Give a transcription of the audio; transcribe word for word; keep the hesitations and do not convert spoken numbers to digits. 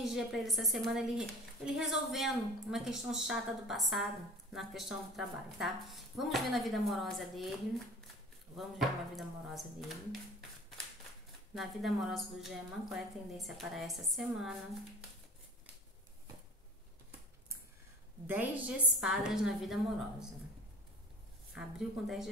Energia para ele essa semana, ele, ele resolvendo uma questão chata do passado na questão do trabalho, tá? Vamos ver na vida amorosa dele. Vamos ver na vida amorosa dele. Na vida amorosa do Gemma, qual é a tendência para essa semana? Dez de espadas na vida amorosa. Abriu com dez de